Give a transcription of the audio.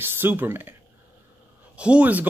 Superman. Who is